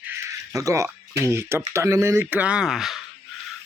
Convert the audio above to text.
แล้วก็นี่กัปตันอเมริกา